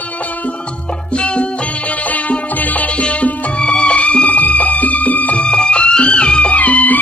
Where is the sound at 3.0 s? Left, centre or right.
Left.